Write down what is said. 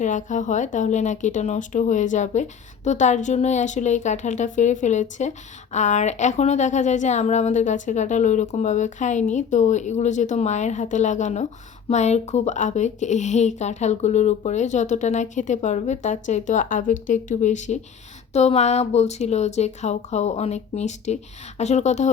রাখা হয় তাহলে নাকি এটা নষ্ট হয়ে যাবে। তো তার জন্যই আসলে এই কাঁঠালটা ফেলে ফেলেছে। আর এখনও দেখা যায় যে আমরা আমাদের গাছের কাঁঠাল ওই রকমভাবে খাইনি। তো এগুলো যেহেতু মায়ের হাতে লাগানো, মায়ের খুব আবেগ এই কাঁঠালগুলোর উপরে, যতটা না খেতে পারবে তার চাইতেও আবেগটা একটু বেশি। তো মা বলছিল যে খাও খাও, অনেক মিষ্টি। আসল কথা।